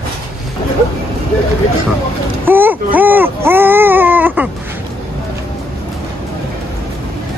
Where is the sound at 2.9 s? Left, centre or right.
Centre.